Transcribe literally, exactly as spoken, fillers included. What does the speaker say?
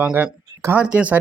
கார்த்தியும் சரி.